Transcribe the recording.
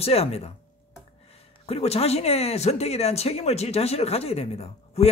없어야 합니다. 그리고 자신의 선택에 대한 책임을 질 자신을 가져야 됩니다. 후회.